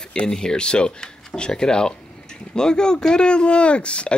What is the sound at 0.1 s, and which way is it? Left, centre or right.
Speech, centre.